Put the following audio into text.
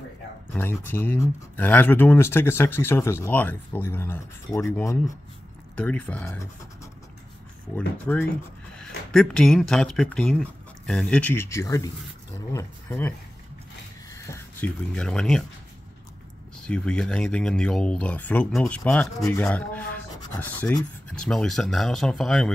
19. And as we're doing this ticket, Sexy Surf is live, believe it or not. 41, 35, 43, 15, Tots 15, and Itchy's Jardine. All right, all right. See if we can get a win here. See if we get anything in the old float note spot. We got a safe and Smelly setting the house on fire. And we